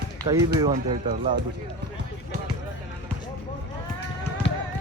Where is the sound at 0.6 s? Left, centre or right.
Centre.